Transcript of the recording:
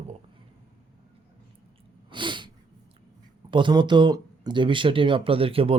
প্রথমত যে বিষয়টি আমি আপনাদেরকে।